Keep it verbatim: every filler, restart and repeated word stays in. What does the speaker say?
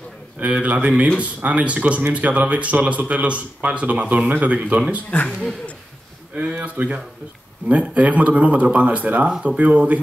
Ε, δηλαδή memes. Αν έχεις είκοσι memes και τα τραβήξεις όλα στο τέλος, πάλι σε το ματώνουνε, δεν την γλιτώνεις. Ε, αυτό, για. Ναι, έχουμε το μιμόμετρο πάνω αριστερά, το οποίο δείχνει.